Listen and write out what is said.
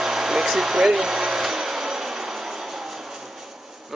Makes it ready.